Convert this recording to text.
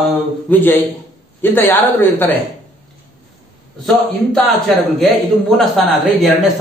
ವಿಜಯ್ ಇಂಥ ಯಾರಾದರೂ ಇರ್ತಾರೆ. ಸೊ ಇಂಥ ಅಕ್ಷರಗಳಿಗೆ ಇದು ಮೂಲ ಸ್ಥಾನ ಆದ್ರೆ ಇದು ಎರಡನೇ ಸ್ಥಾನ.